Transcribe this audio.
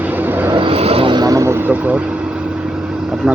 এবং মনোমুগ্ধকর। আপনার।